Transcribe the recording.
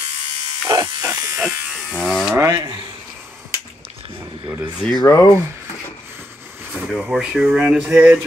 All right. Now we go to 0. And do a horseshoe around his head.